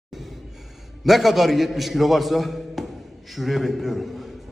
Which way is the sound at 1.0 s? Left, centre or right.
Centre.